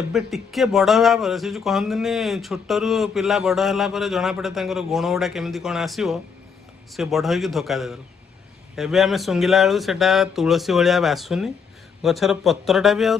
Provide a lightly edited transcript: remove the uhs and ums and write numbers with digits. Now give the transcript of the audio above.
ଏବେ ଟିକେ ବଡ଼ ହେବା ପରେ, ସେ ଯେଉଁ କହନ୍ତିନି ଛୋଟରୁ ପିଲା ବଡ଼ ହେଲା ପରେ ଜଣାପଡ଼େ ତାଙ୍କର ଗୁଣ ଗୁଡ଼ା କେମିତି କ'ଣ ଆସିବ, ସେ ବଡ଼ ହେଇକି ଧୋକା ଦେଇଦେଲା। ଏବେ ଆମେ ଶୁଙ୍ଘିଲା ବେଳକୁ ସେଟା ତୁଳସୀ ଭଳିଆ ବାସୁନି, ଗଛର ପତ୍ରଟା ବି ଆଉ।